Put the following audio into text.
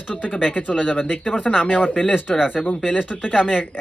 Store থেকে ব্যাকে চলে যাবেন। দেখতে পাচ্ছেন আমি আমার প্লে স্টোরে আছে এবং প্লে স্টোর থেকে আমি